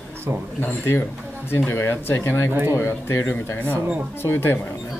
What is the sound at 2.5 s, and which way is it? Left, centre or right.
Speech, right.